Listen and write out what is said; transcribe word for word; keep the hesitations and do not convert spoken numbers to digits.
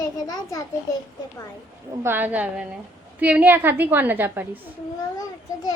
রেখে দাও যাতে দেখতে পাই। বা যাবে না, তুই এমনি এক হাতেই কর না যা পারিস। তুমি আমার হাতে।